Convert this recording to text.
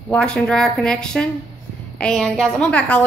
Washer and dryer connection. And guys, I'm going back all